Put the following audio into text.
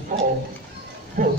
4.